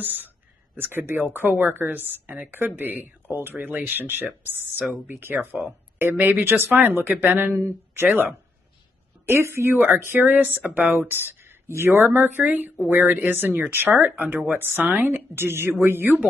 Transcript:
This could be old coworkers, and it could be old relationships, so be careful. It may be just fine. Look at Ben and J-Lo. If you are curious about your Mercury, where it is in your chart, under what sign, were you born?